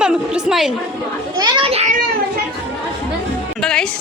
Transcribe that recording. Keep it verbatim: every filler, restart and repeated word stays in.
একটু smile. Guys.